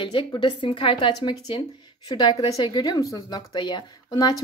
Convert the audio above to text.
Gelecek. Burada sim kartı açmak için şurada arkadaşlar, görüyor musunuz noktayı? Onu açmak.